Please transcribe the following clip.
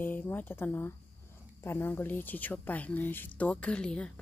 Muab cov tom no, pas no nkaus li tsis tshua pais, tsis tuab kawg li na.